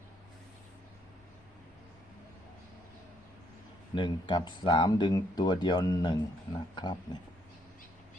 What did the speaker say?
1กับ3ดึงตัวเดียว1นะครับนี่